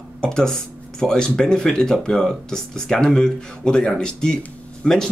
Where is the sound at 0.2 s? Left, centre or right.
Centre.